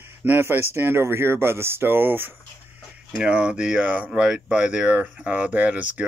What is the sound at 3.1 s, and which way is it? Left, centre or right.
Speech, centre.